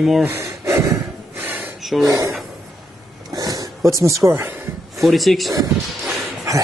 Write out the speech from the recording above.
More. Sorry. What's my score? 46.